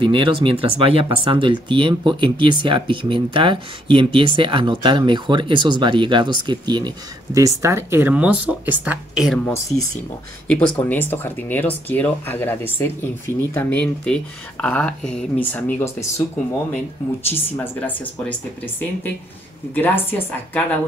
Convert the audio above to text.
Jardineros, mientras vaya pasando el tiempo, empiece a pigmentar y empiece a notar mejor esos variegados que tiene. De estar hermoso, está hermosísimo. Y pues con esto, jardineros, quiero agradecer infinitamente a mis amigos de Sucu Moment. Muchísimas gracias por este presente. Gracias a cada uno.